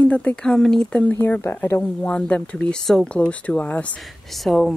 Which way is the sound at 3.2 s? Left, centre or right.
Centre.